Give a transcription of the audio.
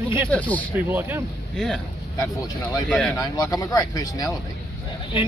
You have to talk to people like him. Yeah. Unfortunately, but you know, like I'm a great personality. And